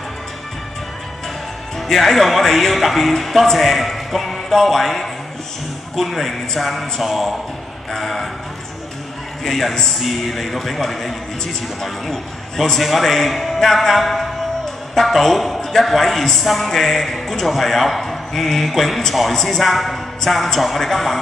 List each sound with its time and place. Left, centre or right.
1.8 s speech: centre
9.4 s speech: centre